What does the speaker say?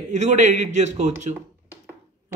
ఇది కూడా ఎడిట్ చేసుకోవచ్చు.